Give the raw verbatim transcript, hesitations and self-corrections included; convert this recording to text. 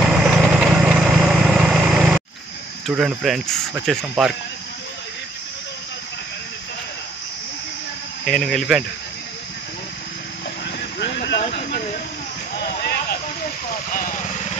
చూడండి ఫ్రెండ్స్, వచ్చేసాం పార్క్. నేను ఎలిఫెంట్.